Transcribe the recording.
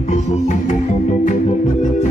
(no speech)